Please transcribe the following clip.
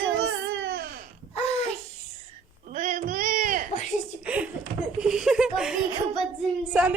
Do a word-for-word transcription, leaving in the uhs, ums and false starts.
Ay. Barış kapıyı kapatayım. Sen.